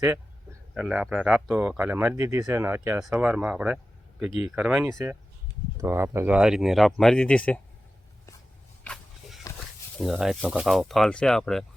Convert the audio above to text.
છે. એટલે આપણે રાપ તો કાલે મારી દીધી છે અને અત્યારે સવારમાં આપણે ભેગી કરવાની છે. તો આપણે જો આ રીતની રાપ મારી દીધી છે. જો આ રીતનો કાંઈક આવો ફાલ છે આપણે.